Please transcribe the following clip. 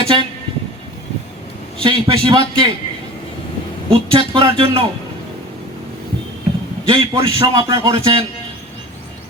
সেই ফ্যাসিবাদকে উচ্ছেদ করার জন্য যেই পরিশ্রম আপনারা করেছেন।